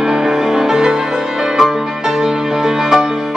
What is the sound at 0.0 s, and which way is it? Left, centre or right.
Music, centre.